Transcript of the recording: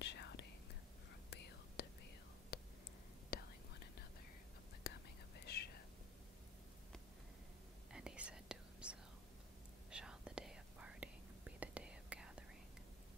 Shouting from field to field, telling one another of the coming of his ship. And he said to himself, Shall the day of parting be the day of gathering?